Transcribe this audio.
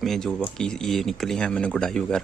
में जो बाकी ये निकले हैं मैंने गुडाई वगैरह।